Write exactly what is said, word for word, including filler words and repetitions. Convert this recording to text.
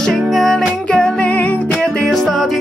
Tjingelingeling, det är starting.